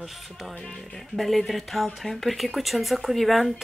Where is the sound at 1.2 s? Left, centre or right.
Centre.